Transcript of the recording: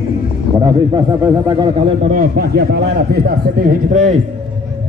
Agora a vez para se apresentar agora, Carleto Toronto, partiu para lá na pista 123.